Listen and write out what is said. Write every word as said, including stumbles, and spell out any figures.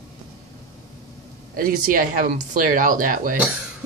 As you can see, I have them flared out that way.